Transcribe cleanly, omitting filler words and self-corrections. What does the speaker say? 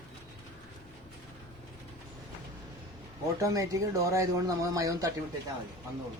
Automatic door ആയതുകൊണ്ട് നമ്മൾ മയം തട്ടി വിട്ടേച്ചാൽ മതി, വന്നോളൂ.